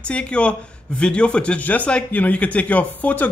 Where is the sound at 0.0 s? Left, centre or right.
Left.